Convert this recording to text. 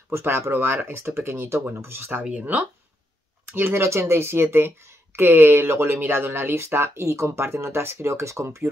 Pues para probar esto pequeñito, bueno, pues está bien, ¿no? Y el 087, que luego lo he mirado en la lista y comparte notas, creo que es con Pure.